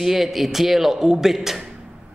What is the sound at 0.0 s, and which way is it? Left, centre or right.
A man's voice, centre.